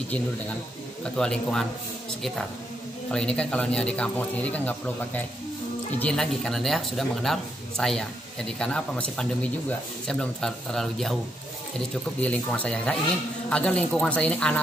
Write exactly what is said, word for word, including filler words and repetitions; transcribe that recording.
Izin dulu dengan ketua lingkungan sekitar. Kalau ini kan kalau di kampung sendiri kan nggak perlu pakai izin lagi karena dia sudah mengenal saya. Jadi karena apa, masih pandemi juga, saya belum terlalu jauh. Jadi cukup di lingkungan saya. Saya ingin agar lingkungan saya ini anak.